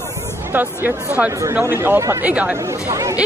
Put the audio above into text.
Das jetzt halt noch nicht auf hat. Egal.